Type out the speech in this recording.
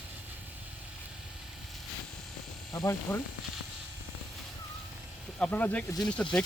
হ্যাঁ ভাই ধরেন, আপনারা যে জিনিসটা।